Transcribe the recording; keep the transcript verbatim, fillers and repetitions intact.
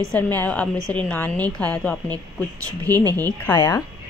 अमृतसर में आए, अमृतसरी नान नहीं खाया तो आपने कुछ भी नहीं खाया।